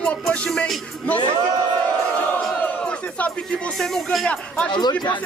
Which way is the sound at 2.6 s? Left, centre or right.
Centre.